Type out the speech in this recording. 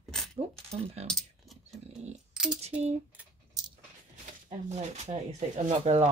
Oh, £1, 70, 80. Envelope 36. I'm not gonna lie.